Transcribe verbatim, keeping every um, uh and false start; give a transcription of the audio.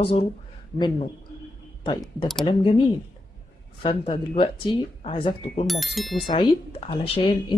منه. طيب ده كلام جميل. فانت دلوقتي عايزاك تكون مبسوط وسعيد علشان.